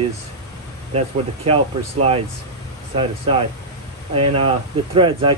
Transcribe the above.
That's where the caliper slides side to side. And the threads, I